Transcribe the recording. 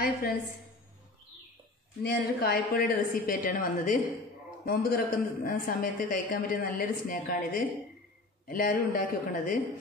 Hi friends, ഇന്ന് ഞാനൊരു കായ്പോളയുടെ recipe ആയിട്ടാണ് വന്നത്. നോമ്പ് തുറക്കുന്ന സമയത്ത് കഴിക്കാൻ പറ്റിയ നല്ലൊരു സ്നാക്കാണിത്. എല്ലാവരും ഉണ്ടാക്കി വെക്കണത്.